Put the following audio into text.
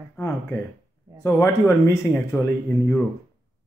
Ah, okay. Yeah. So what you are missing actually in Europe?